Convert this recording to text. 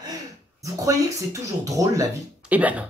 Vous croyez que c'est toujours drôle la vie? Eh ben non.